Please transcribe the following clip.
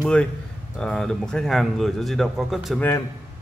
Được một khách hàng gửi cho di động cao cấp.em.